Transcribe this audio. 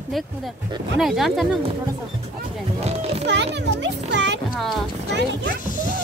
देख उधर नहीं जान ना थोड़ा सा। फैन है मम्मी, फैन। हाँ। फैन है क्या?